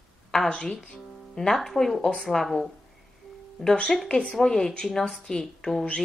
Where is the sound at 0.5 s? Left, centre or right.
Centre.